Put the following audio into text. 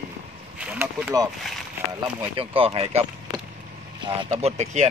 จะมาขุดลอก ลำห้วยจ้องก้อให้กับ ตำบลปะเคียน